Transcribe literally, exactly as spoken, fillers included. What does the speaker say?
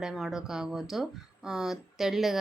ಮಾಡೋಕ್ಕಾಗೋದು. ತೆಳ್ಳಗೆ.